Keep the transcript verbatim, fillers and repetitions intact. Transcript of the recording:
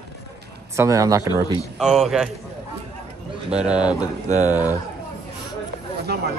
Something I'm not gonna repeat. Oh, okay. But uh, but the.